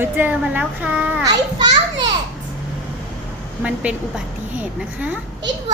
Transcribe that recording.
เจอมันแล้วค่ะ I found it. มันเป็นอุบัติเหตุนะคะ It